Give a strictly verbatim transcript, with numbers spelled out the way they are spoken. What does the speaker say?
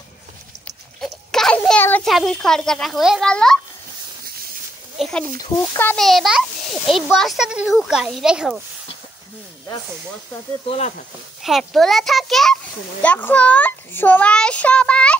এখানে আমার স্বামীর খড় কাটা হয়ে গেল। এখানে ঢুকাবে এবার, এই বস্তাতে ঢুকায় দেখো। দেখো বস্তাতে তোলা থাকে। হ্যাঁ তোলা থাকে। তখন সময় সবাই।